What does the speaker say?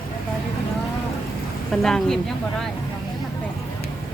สบายดีพี่น้อง เพิ่นนั่ง คลิปยังบ่ได้ยังมันเป็น